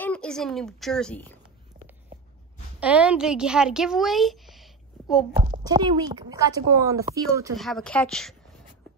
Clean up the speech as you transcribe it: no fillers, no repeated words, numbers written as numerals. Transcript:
Is in New Jersey. And they had a giveaway. Well, today we got to go on the field to have a catch.